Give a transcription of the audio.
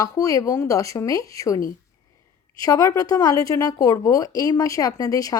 রাহু এবং দশমে শনি। সবার প্রথম আলোচনা করব এই মাসে আপনাদের।